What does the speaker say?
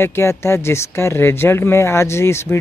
किया था, जिसका रिजल्ट मैं आज इस वीडियो।